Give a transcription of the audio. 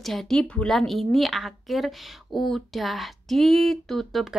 Jadi bulan ini akhir udah ditutup.